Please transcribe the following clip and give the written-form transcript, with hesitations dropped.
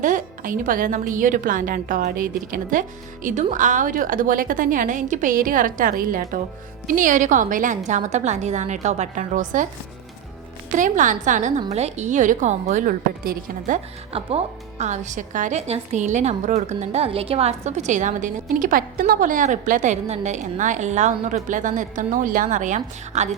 അതിന് പകരം നമ്മൾ ഈ ഒരു പ്ലാന്റാണ് കേട്ടോ ആഡ് ചെയ്തിരിക്കുന്നത്. ഇതും ആ ഒരു അതുപോലെയൊക്കെ തന്നെയാണ്. എനിക്ക് പേര് കറക്റ്റ് അറിയില്ല കേട്ടോ. പിന്നെ ഈ ഒരു കോംബോയിലെ അഞ്ചാമത്തെ പ്ലാന്റ് ഇതാണ് കേട്ടോ, ബട്ടൺ റോസ്. ഇത്രയും പ്ലാന്റ്സാണ് നമ്മൾ ഈ ഒരു കോംബോയിൽ ഉൾപ്പെടുത്തിയിരിക്കുന്നത്. അപ്പോൾ ആവശ്യക്കാർ ഞാൻ സ്ക്രീനിൽ നമ്പർ കൊടുക്കുന്നുണ്ട്, അതിലേക്ക് വാട്സപ്പ് ചെയ്താൽ മതി. എനിക്ക് പറ്റുന്ന പോലെ ഞാൻ റിപ്ലൈ തരുന്നുണ്ട്. എന്നാൽ എല്ലാം ഒന്നും റിപ്ലൈ തന്ന് എത്തണമില്ല എന്നറിയാം. ആദ്യത്തെ.